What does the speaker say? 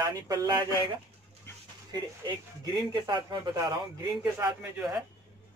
रानी पल्ला आ जाएगा। फिर एक ग्रीन के साथ में बता रहा हूँ, ग्रीन के साथ में जो है।